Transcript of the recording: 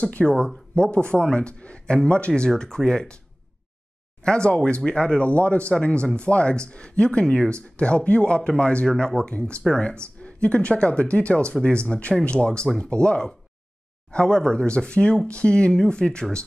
Secure, more performant, and much easier to create. As always, we added a lot of settings and flags you can use to help you optimize your networking experience. You can check out the details for these in the changelogs linked below. However, there's a few key new features.